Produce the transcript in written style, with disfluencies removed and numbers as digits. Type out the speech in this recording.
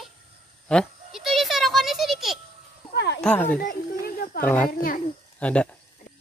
Hah? Itu ya sarakannya sedikit. Tak ada. Telat. Ada.